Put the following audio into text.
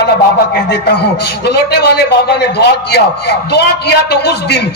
बाबा कह देता हूँ। तो लोटे वाले बाबा ने दुआ किया, दुआ किया तो उस दिन।